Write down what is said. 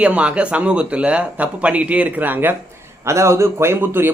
சமூகத்தில் தப்பு பண்ணிக்கிட்டே இருக்கிறாங்க. அதாவது கோயம்புத்தூர்.